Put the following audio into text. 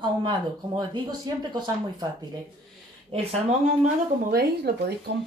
Ahumado, como os digo siempre, cosas muy fáciles. El salmón ahumado, como veis, lo podéis comprar.